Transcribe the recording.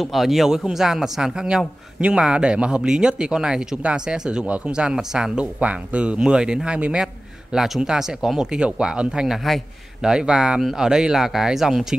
Ở nhiều cái không gian mặt sàn khác nhau, nhưng mà để mà hợp lý nhất thì con này thì chúng ta sẽ sử dụng ở không gian mặt sàn độ khoảng từ 10 đến 20 mét là chúng ta sẽ có một cái hiệu quả âm thanh là hay. Đấy, và ở đây là cái dòng chính.